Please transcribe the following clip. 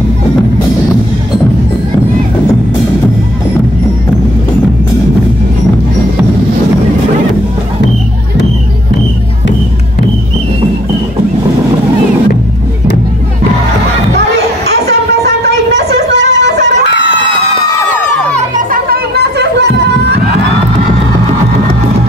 Dari SMP Santo Ignatius Lewoleba. Santo Ignatius Lewoleba.